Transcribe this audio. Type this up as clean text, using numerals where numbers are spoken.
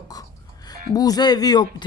Buza evi yok.